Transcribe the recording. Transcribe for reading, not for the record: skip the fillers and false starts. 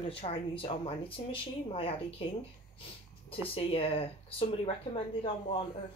Going to try and use it on my knitting machine, my Addiking, to see, somebody recommended on one of